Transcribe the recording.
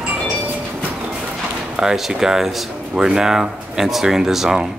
All right, you guys, we're now entering the zone.